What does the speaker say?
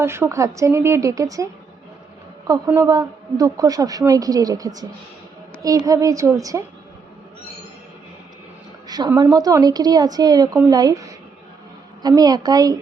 সুখ হাতছানি দিয়ে ডেকেছে, কখনো বা দুঃখ সবসময় ঘিরে রেখেছে। এইভাবেই চলছে। আমার মতো অনেকেরই আছে এরকম লাইফ। আমি একাই।